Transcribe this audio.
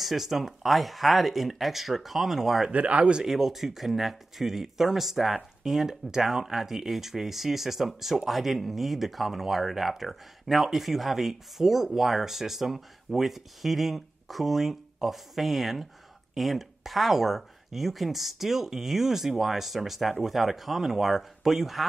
System, I had an extra common wire that I was able to connect to the thermostat and down at the HVAC system, so I didn't need the common wire adapter. Now, if you have a 4-wire system with heating, cooling, a fan, and power, you can still use the Wyze thermostat without a common wire, but you have